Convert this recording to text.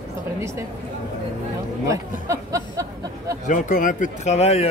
¿Comprendiste? No. J'ai encore un peu de travail.